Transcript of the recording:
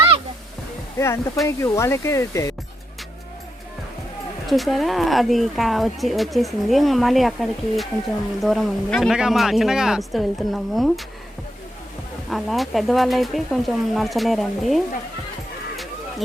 ఏ అంత పైకి వాళ్ళకే. చూసారా, అది వచ్చేసింది. మళ్ళీ అక్కడికి కొంచెం దూరం ఉంది, అందుకని మళ్ళీ నడుస్తూ వెళ్తున్నాము. అలా పెద్దవాళ్ళు అయితే కొంచెం నడచలేరండి.